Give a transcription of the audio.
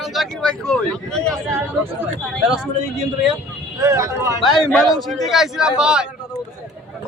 জাকির ভাই কই? ভাই, ময়মনসিংহ থেকে আইছিলাম ভাই।